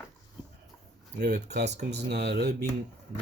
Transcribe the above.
Evet, kaskımızın ağırlığı 1000.